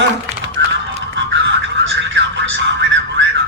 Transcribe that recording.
आपल्याला आठवत असेल की आपण 6 महिन्यापूर्वी एक.